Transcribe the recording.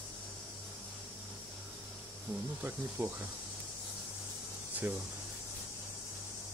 О, ну так неплохо в целом.